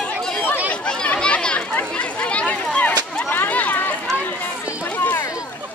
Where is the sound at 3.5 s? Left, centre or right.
Left.